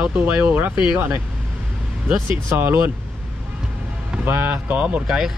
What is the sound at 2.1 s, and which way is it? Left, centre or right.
Speech, right.